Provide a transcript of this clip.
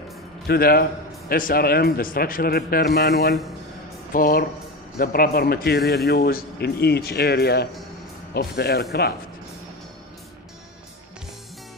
To the SRM, the structural repair manual, for the proper material used in each area of the aircraft.